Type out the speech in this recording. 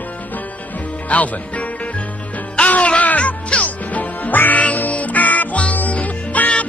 Alvin. Alvin! Okay. Want a plane that